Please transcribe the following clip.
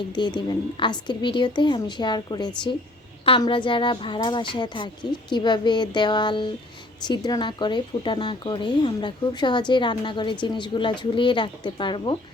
দিয়ে দিবেন। আজকের ভিডিওতে আমি শেয়ার করেছি আমরা যারা ভাড়া বাসায় থাকি কিভাবে দেওয়াল ছিদ্র না করে, ফুটা না করে আমরা খুব সহজেই রান্নাঘরের জিনিসগুলো ঝুলিয়ে রাখতে পারবো।